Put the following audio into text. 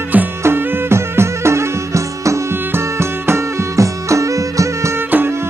(no speech)